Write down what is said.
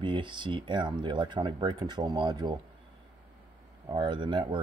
EBCM, the electronic brake control module, are the network.